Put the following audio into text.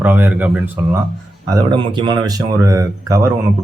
சூப்பராகவே இருக்குது அப்படின்னு சொல்லலாம். அதை விட முக்கியமான விஷயம், ஒரு கவர் ஒன்று.